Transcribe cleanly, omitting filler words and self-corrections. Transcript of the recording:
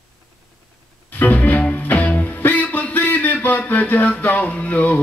People see me, but they just don't know.